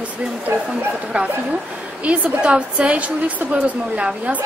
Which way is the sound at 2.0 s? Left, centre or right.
Right.